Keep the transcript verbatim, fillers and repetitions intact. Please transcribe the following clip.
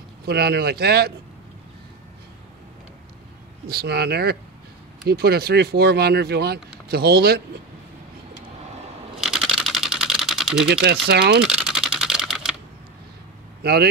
Put it on there like that. This one on there. You put a three, four of them on there if you want to hold it. You get that sound. Now they